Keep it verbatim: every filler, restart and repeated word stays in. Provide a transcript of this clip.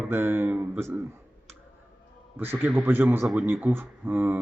Wysokiego poziomu zawodników.